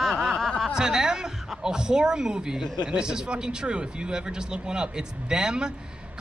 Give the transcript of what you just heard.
To them, a horror movie, and this is fucking true if you ever just look one up, it's them.